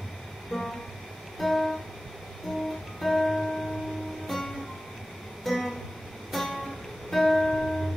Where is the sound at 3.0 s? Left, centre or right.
Centre.